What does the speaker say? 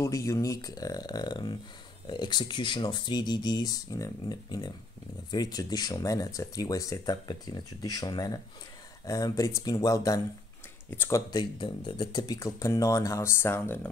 Truly unique execution of 3DDs in a very traditional manner. It's a three-way setup, but in a traditional manner. But it's been well done. It's got the typical Penan house sound, and